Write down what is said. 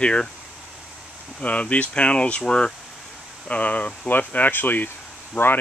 Here, these panels were left actually rotting.